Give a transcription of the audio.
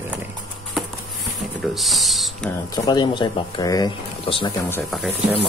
Ini kerdus. Nah, coklat yang mau saya pakai atau snack yang mau saya pakai itu saya mau